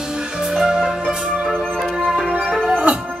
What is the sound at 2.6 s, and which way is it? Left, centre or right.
Music, right.